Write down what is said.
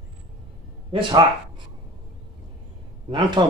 It's hot. And I'm talking